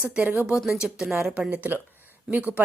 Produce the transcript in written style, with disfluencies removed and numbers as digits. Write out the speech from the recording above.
తిరగబోతుందని చెప్తున్నారు పండితులు. మీకు.